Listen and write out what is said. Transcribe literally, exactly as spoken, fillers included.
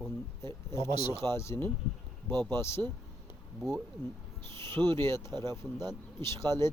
Ertuğrul Gazi'nin babası bu Suriye tarafından işgal.